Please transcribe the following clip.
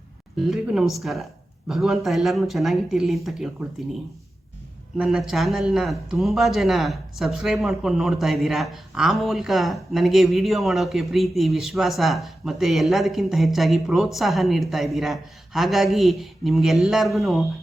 ಎಲ್ರಿಗೂ ನಮಸ್ಕಾರ. ಭಗವಂತ ಎಲ್ಲರನ್ನೂ ಚೆನ್ನಾಗಿಟ್ಟಿರಲಿ ಅಂತ ಕೇಳ್ಕೊಳ್ತೀನಿ. ನನ್ನ ಚಾನಲ್ನ ತುಂಬ ಜನ ಸಬ್ಸ್ಕ್ರೈಬ್ ಮಾಡ್ಕೊಂಡು ನೋಡ್ತಾ ಇದ್ದೀರಾ. ಆ ಮೂಲಕ ನನಗೆ ವಿಡಿಯೋ ಮಾಡೋಕ್ಕೆ ಪ್ರೀತಿ, ವಿಶ್ವಾಸ ಮತ್ತು ಎಲ್ಲದಕ್ಕಿಂತ ಹೆಚ್ಚಾಗಿ ಪ್ರೋತ್ಸಾಹ ನೀಡ್ತಾ ಇದ್ದೀರಾ. ಹಾಗಾಗಿ ನಿಮಗೆಲ್ಲರಿಗೂ.